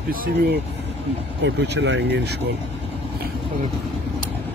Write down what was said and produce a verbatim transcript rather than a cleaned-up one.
इसी में वो ऑटो चलाएंगे इंशाअल्लाह।